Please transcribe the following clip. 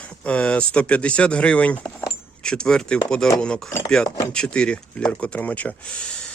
150 гривень. Четвертий в подарунок, 5, 4 ліркотримача.